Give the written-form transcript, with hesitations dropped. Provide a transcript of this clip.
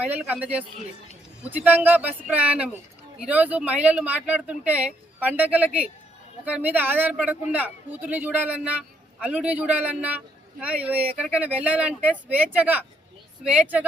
మహిళలకు అందజేస్తుంది. ఉచితంగా బస్సు ప్రయాణము. ఈరోజు మహిళలు మాట్లాడుతుంటే పండగలకి ఒకరి మీద ఆధారపడకుండా కూతుర్ని చూడాలన్నా, అల్లుడిని చూడాలన్నా, ఎక్కడికైనా వెళ్ళాలంటే స్వేచ్ఛగా.